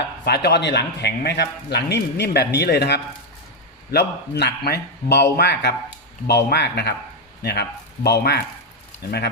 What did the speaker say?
ฝาจอนี่หลังแข็งไหมครับ หลังนิ่มนิ่มแบบนี้เลยนะครับ แล้วหนักไหมเบามากครับ เบามากนะครับ เนี่ยครับ เบามากเห็นไหมครับ